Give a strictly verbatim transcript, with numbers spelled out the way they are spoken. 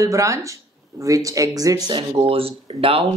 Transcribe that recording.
Branch which exits and goes down.